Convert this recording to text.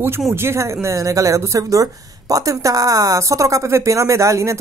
Último dia já, né, galera, do servidor. Pode tentar só trocar PVP na medalha ali, né,